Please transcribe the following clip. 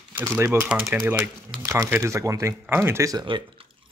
It's labeled cotton candy, like cotton candy is like one thing. I don't even taste it. Wait.